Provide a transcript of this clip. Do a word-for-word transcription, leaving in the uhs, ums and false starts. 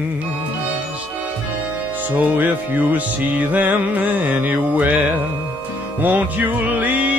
So if you see them anywhere, won't you leave?